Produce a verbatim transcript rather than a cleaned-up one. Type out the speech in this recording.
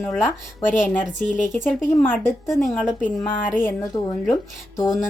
ഒരു എനർജിയിലേക്ക് ചിലപ്പോൾ ഈ മടുത്ത് നിങ്ങൾ പിന്മാറി എന്ന് തോന്നും തോന്നുന്ന.